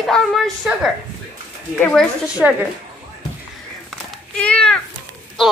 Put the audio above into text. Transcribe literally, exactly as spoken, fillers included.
Found more sugar. Okay, where's the sugar? Here.